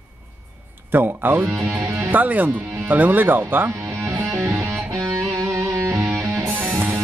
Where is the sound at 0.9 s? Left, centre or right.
Right.